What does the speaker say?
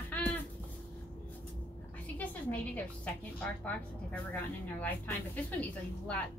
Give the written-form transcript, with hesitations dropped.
I think this is maybe their second BarkBox that they've ever gotten in their lifetime, but this one is a lot